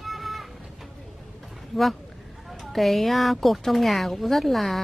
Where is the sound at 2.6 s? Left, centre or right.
Centre.